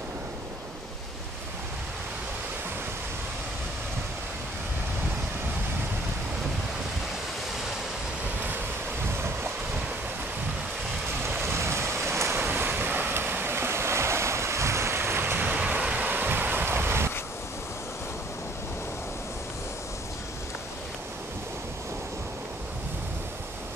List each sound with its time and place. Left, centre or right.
8.5 s waves: right
11.2 s waves: right
12.4 s waves: right
15.6 s waves: right